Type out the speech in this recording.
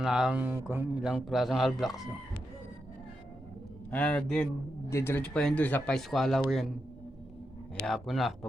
Na kung ilang pirasong hollow blocks. No? Ayan, didiretso pa yun doon sa Paeskwala ko yun. Kaya po na.